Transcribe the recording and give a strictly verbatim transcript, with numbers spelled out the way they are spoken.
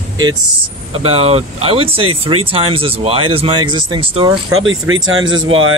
It's about, I would say, three times as wide as my existing store. Probably three times as wide.